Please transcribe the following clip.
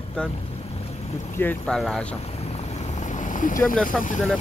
Le piège par l'argent. Si tu aimes les femmes, tu ne les